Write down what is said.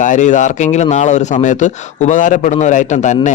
കാര്യം ഇത് ആർക്കെങ്കിലും നാളെ ഒരു സമയത്ത് ഉപകാരപ്പെടുന്ന ഒരു ഐറ്റം തന്നെ.